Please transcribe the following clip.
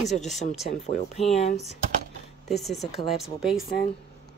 These are just some tinfoil pans. This is a collapsible basin.